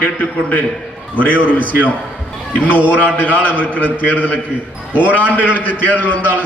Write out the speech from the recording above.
கேட்டுக்கொண்டு ஒரே ஒரு விஷயம், இன்னும் ஓராண்டு காலம் இருக்கிற தேர்தலுக்கு, ஓராண்டு கழித்து தேர்தல் வந்தாலும்.